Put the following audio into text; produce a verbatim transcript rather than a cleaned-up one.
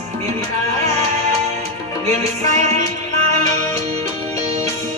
មានតែមានស្រែពីដៃ។